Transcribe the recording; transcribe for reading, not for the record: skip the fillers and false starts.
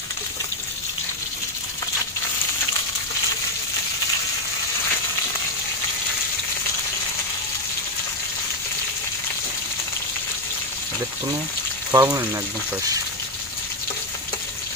এদের কোনো ফরমালিন না, একদম ফ্রেশ।